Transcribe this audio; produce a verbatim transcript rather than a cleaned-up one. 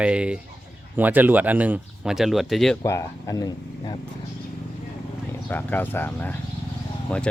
หัวจรวดอันหนึง หัวจรวดจะเยอะกว่าอันหนึงนะครับ นี่ปากเก้าสามนะ หัวจ